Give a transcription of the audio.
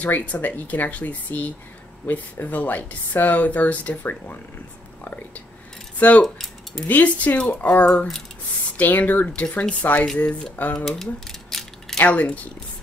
Right, so that you can actually see with the light. So there's different ones. All right. So these two are standard different sizes of Allen keys.